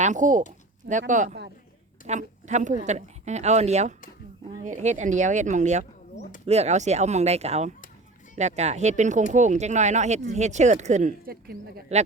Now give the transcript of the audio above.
ามคู่ แล้วก็ ทำคู่กันเอาอันเดียว เฮ็ดอันเดียวเฮ็ดหมองเดียว เลือกเอาเสียเอาหมองใดก็เอา แล้วก็เฮ็ดเป็นโค้งๆจังหน่อยเนาะเฮ็ดเชิดขึ้น เจ็ดขึ้นแล้วก็ แล้ว